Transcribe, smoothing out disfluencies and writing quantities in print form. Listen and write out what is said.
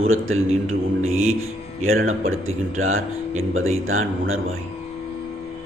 தூரத்தில் நின்று உன்னை ஏளனப்படுத்துகின்றார் என்பதை தான் உணர்வாய்.